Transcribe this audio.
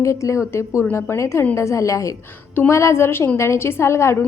घेतले होते, पूर्णपणे थंड झाले आहेत. तुम्हाला जर शेंगदाण्याची साल काढून